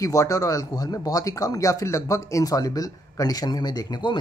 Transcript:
कि वाटर और अल्कोहल में बहुत ही कम या फिर लगभग इनसॉल्युबल कंडीशन में हमें देखने को।